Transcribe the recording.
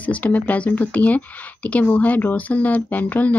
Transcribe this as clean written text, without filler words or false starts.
System में present होती हैं, ठीक है, वो है dorsal nerve, ventral.